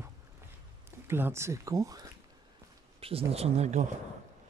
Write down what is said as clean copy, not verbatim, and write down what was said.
Placyku przeznaczonego.